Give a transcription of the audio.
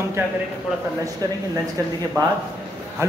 हम क्या करेंगे, थोड़ा सा लंच करेंगे। लंच करने के बाद।